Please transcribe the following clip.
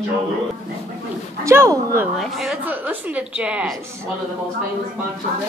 Joe Louis. Joe Louis. Hey, let's listen to jazz. One of the most famous boxers.